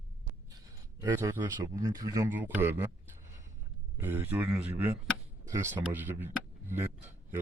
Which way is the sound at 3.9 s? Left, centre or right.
Centre.